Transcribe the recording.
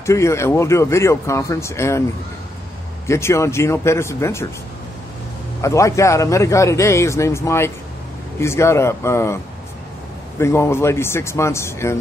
To you, and we'll do a video conference and get you on Geno Pettis Adventures. I'd like that. I met a guy today. His name's Mike. He's got a been going with a lady 6 months, and